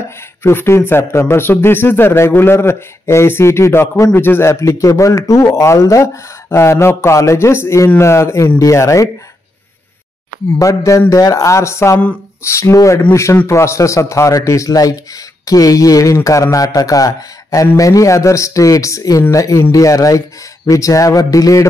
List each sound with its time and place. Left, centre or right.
0.4 s a man's voice: left
10.6 s a man's voice: left